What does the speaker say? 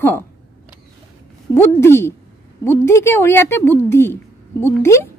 বুদ্ধি, বুদ্ধিকে ওড়িয়াতে বুদ্ধি, বুদ্ধি।